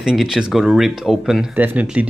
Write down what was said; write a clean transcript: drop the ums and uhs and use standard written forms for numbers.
I think it just got ripped open. Definitely